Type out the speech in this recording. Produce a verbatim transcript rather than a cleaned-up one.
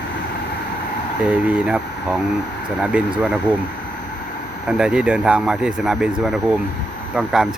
เอ วี นะครับของสนามบินสุวรรณภูมิ ท่านใดที่เดินทางมาที่สนามบินสุวรรณภูมิต้องการ